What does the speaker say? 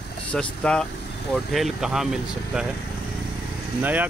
सस्ता होटल कहाँ मिल सकता है। नया।